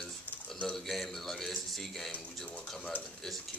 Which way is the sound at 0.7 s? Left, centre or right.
Centre.